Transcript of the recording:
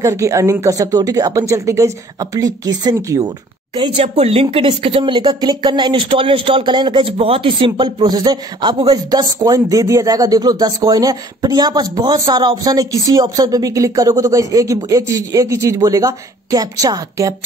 करके अर्निंग कर सकते हो, ठीक है। अपन चलते गाइस एप्लीकेशन की ओर। गाइस आपको लिंक डिस्क्रिप्शन में लेकर क्लिक करना, इंस्टॉल कर लेना। गाइस बहुत ही सिंपल प्रोसेस है। आपको गाइस 10 कॉइन दे दिया जाएगा, देख लो 10 कॉइन है। फिर यहाँ पर बहुत सारा ऑप्शन है, किसी ऑप्शन पे भी क्लिक करोगे तो गाइस एक ही चीज बोलेगा, कैप्चा।